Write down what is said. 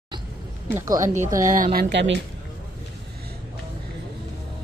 Naku, andito na naman kami.